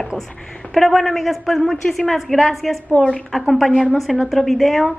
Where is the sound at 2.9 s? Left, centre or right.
Left.